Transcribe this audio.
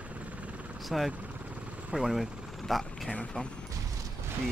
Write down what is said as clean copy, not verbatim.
So, probably wondering where that came from. The